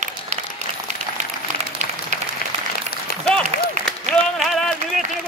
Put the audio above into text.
Så, mina damer och herrar, nu vet ni hur det går.